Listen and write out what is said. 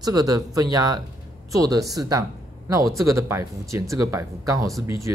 这个的分压做的适当，那我这个的摆幅减这个摆幅刚好是 VGS。